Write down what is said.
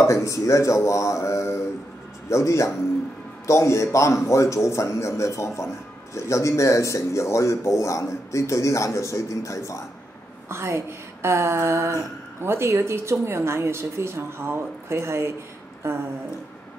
平時咧就話有啲人當夜班唔可以早瞓，有咩方法咧？有啲咩成藥可以補眼咧？你對啲眼藥水點睇法？係，我哋有啲中藥眼藥水非常好，佢係。